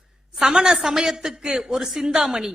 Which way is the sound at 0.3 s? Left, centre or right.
Right.